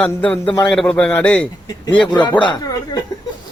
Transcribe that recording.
அந்த இந்த மரம் கட்ட போறாங்க. டேய், நீயே குடுறா, போடா.